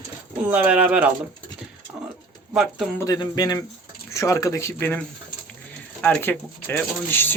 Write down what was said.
Bununla beraber aldım. Ama baktım bu dedim benim şu arkadaki benim erkek, bunun dişisi.